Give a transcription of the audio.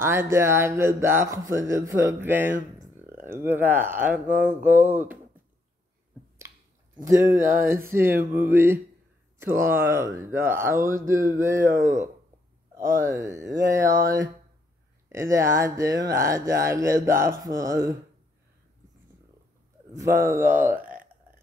After I get back from the foot game, I'm gonna go to see a movie tomorrow. I will do a video later on in the afternoon after I get back from the.